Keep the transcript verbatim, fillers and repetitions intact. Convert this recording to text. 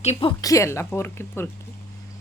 പൊക്കിയല്ല, പൊറുക്കി പൊറുക്കി.